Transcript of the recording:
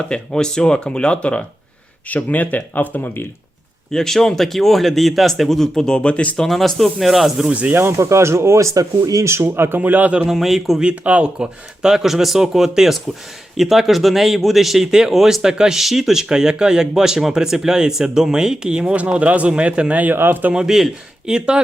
Ось цього акумулятора, щоб мити автомобіль. Якщо вам такі огляди і тести будуть подобатись, то на наступний раз, друзі, я вам покажу ось таку іншу акумуляторну мийку від Alco, також високого тиску. І також до неї буде ще йти ось така щіточка, яка, як бачимо, прицепляється до мийки і можна одразу мити нею автомобіль. І так.